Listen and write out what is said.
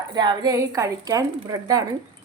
രാവിലെ കഴിക്കാൻ ബ്രെഡാണ്.